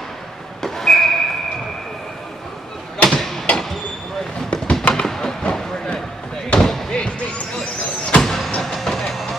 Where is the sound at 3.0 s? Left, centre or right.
Centre.